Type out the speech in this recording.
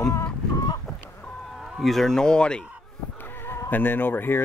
These are naughty. And then over here,